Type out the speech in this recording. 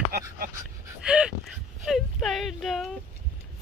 It's tired now.